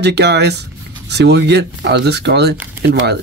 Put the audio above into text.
Guys, see what we get out of this Scarlet and Violet.